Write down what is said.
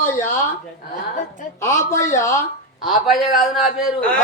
అయ్యా ఆపయ్యా. ఆపయ్య కాదు నా పేరు.